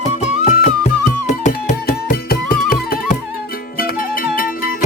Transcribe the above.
(no speech)